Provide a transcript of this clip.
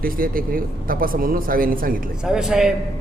त्या ठिकाणी तपासा म्हणून सावे यांनी सांगितलं. सावे साहेब.